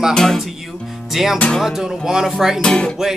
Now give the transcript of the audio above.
My heart to you. Damn girl, I don't wanna frighten you away.